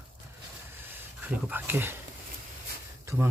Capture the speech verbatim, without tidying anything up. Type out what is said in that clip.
그리고 밖에 도망.